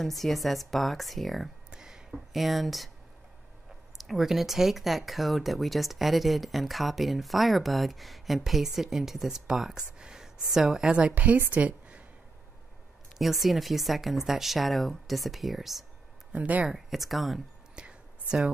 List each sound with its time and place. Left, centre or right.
0.0 s speech: centre
1.7 s a sound: centre
4.0 s a woman's voice: centre; by 12.0 s right
13.2 s speech: centre
16.3 s speech: right
16.6 s speech: centre
17.7 s whispering: centre